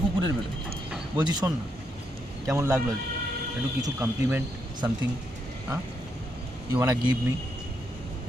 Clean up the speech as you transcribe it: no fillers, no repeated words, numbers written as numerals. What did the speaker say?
কুকুরের বেরোয়। বলছি শোন না, কেমন লাগলো একটু কিছু কমপ্লিমেন্ট সামথিং, হ্যাঁ, you wanna give me?